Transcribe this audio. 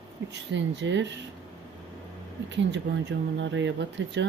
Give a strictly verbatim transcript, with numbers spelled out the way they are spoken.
üç zincir, ikinci boncuğumun araya batacağım.